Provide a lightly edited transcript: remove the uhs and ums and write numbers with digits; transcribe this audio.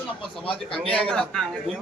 ನಮ್ಮ ಸಮಾಜಕ್ಕೆ ಅನ್ಯಾಯ ಆಗಲ್ಲ.